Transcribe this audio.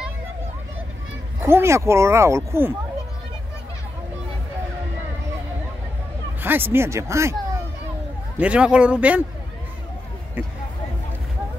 Cum e acolo, Raul? Cum? Hai să mergem, hai! Mergem acolo, Ruben?